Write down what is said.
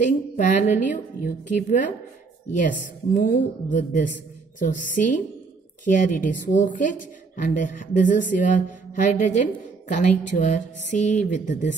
Parallelly you keep your S, move with this. So C, here it is OH, and this is your hydrogen, connect your C with this.